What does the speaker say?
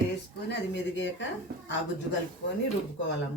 వేసుకొని అది మెదిగాక ఆ గుజ్జు కలుపుకొని రుబ్బుకోవాలమ్మ.